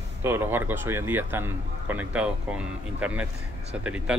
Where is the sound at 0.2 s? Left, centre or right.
Centre.